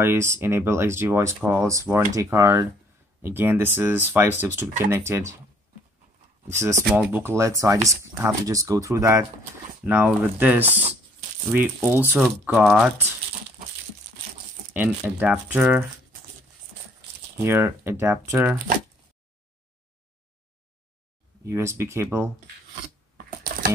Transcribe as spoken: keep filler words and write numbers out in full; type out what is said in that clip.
Enable H D voice calls, warranty card. Again, this is five steps to be connected. This is a small booklet, so I just have to just go through that. Now with this, we also got an adapter here, adapter, U S B cable.